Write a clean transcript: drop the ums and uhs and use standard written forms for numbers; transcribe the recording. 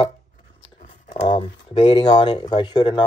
Debating on it if I should or not.